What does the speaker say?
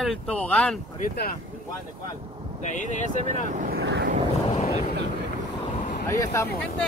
El tobogán, ahorita. ¿De cuál? ¿De cuál? De ahí, de ese, mira. Ahí estamos. Gente,